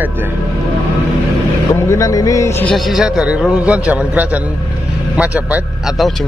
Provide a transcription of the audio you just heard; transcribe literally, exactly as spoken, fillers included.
Ya. Kemungkinan ini sisa-sisa dari reruntuhan zaman kerajaan Majapahit atau.